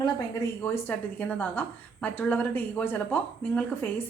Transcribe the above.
ഭയങ്കര ഈഗോയിസ്റ്റ് ആയിട്ടിരിക്കുന്നതാകാം. മറ്റുള്ളവരുടെ ഈഗോ ചിലപ്പോൾ നിങ്ങൾക്ക് ഫേസ്.